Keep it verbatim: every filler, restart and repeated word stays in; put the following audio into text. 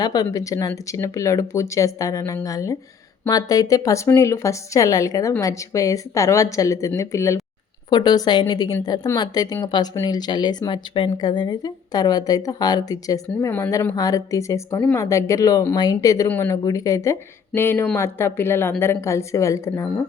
పంపించను, అంత చిన్న పిల్లోడు పూజ చేస్తాను అనగానే మా అత్త అయితే పసుపు నీళ్ళు ఫస్ట్ చల్లాలి కదా, మర్చిపోయేసి తర్వాత చల్లుతుంది. పిల్లలు ఫొటోస్ అవన్నీ దిగిన తర్వాత మా అత్త అయితే ఇంకా పసుపు నీళ్ళు చల్లేసి మర్చిపోయాను కదా అనేది తర్వాత అయితే హారతి ఇచ్చేస్తుంది. మేమందరం హారతి తీసేసుకొని మా దగ్గరలో మా ఇంటి ఎదురుగా ఉన్న గుడికి అయితే నేను, మా అత్త, పిల్లలు అందరం కలిసి వెళ్తున్నాము.